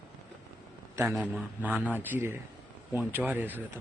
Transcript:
တန်တန်မှာမာနကြီးတယ်ဝင့်ကြွားတယ်ဆိုတဲ့။